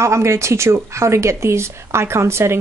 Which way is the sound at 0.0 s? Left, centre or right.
Right.